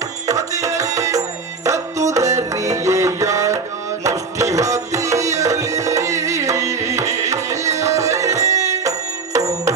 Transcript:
ಹತಿಯಲಿ ಸತ್ತುದರಿಯೆಯ ಮುಷ್ಟಿ ಹತಿಯಲಿ.